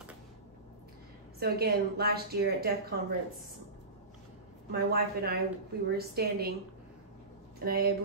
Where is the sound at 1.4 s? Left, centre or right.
Right.